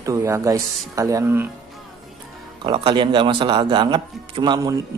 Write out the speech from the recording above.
Tuh ya guys, kalian kalau kalian nggak masalah agak anget, cuma